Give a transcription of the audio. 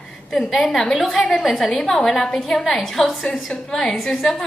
ตื่นเต้นนะไม่รู้ใครเป็นเหมือนสาลี่เปล่าเวลาไปเที่ยวไหนชอบซื้อชุดใหม่ซื้อเสื้อผ้า